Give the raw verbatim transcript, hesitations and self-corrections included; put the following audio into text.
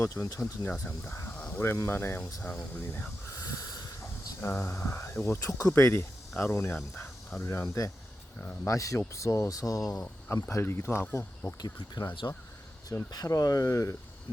준 천준야사입니다. 아, 오랜만에 영상 올리네요. 자, 요거 초크베리 아로니아입니다. 아로니아인데 아, 맛이 없어서 안 팔리기도 하고 먹기 불편하죠. 지금 팔월.